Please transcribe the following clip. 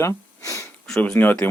Щоб зняти.